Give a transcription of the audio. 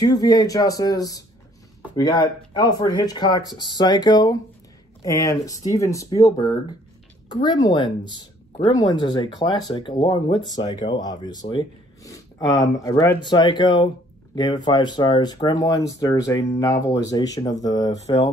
Two VHSs. We got Alfred Hitchcock's Psycho and Steven Spielberg, Gremlins. Gremlins is a classic, along with Psycho, obviously. I read Psycho, gave it 5 stars. Gremlins, there's a novelization of the film.